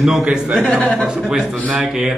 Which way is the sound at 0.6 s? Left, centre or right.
Centre.